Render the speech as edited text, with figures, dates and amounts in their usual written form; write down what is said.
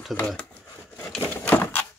To the